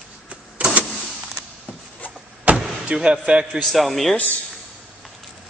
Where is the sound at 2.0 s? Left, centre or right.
Left.